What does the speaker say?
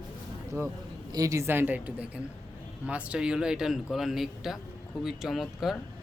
তো এই ডিজাইনটা একটু দেখেন, মাস্টার ইয়েলো, এটা গলার নেকটা খুবই চমৎকার।